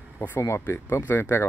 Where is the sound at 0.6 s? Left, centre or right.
Left.